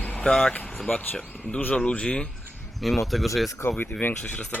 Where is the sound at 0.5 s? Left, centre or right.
Left.